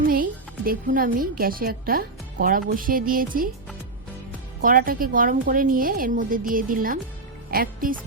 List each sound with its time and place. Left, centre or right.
0.1 s a woman's voice: right
4.6 s a woman's voice: right